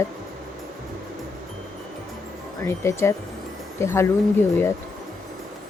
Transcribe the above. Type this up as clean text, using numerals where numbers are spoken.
आणि त्याच्यात ते हलवून घेऊयात.